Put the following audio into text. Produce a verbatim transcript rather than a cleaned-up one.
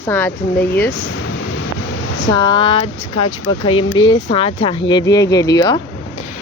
Saatindeyiz. Saat kaç bakayım bir saat, heh, yediye geliyor.